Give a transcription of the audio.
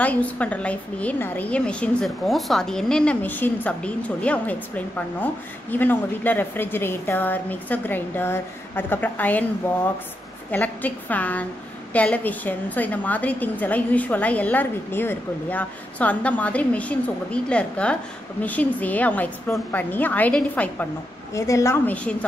Use பண்ணுற லைஃப்லேயே நிறைய machines இருக்கும். ஸோ அது என்னென்ன மெஷின்ஸ் அப்படின்னு சொல்லி அவங்க எக்ஸ்பிளைன் பண்ணோம். ஈவன் உங்கள் வீட்டில் refrigerator, mixer grinder, அதுக்கப்புறம் iron box, electric fan, television, so இந்த மாதிரி திங்ஸ் எல்லாம் யூஸ்வலாக எல்லார் வீட்லேயும் இருக்கும் இல்லையா? ஸோ அந்த மாதிரி மிஷின்ஸ் உங்கள் வீட்டில் இருக்க மிஷின்ஸையே அவங்க எக்ஸ்ப்ளோர் பண்ணி ஐடென்டிஃபை பண்ணும் எதெல்லாம் மிஷின்ஸ்.